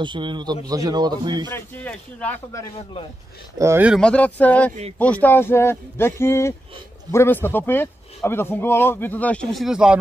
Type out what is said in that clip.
Ještě jedu tam za ženou a takový, víš. Ještě záchod tady vedle. Jedu madrace, polštáře, deky, budeme dneska topit, aby to fungovalo, vy to teda ještě musíte zvládnout.